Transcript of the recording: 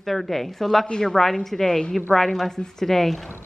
Third day. So lucky you're riding today. You have riding lessons today.